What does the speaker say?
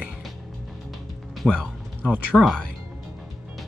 Well, I'll try.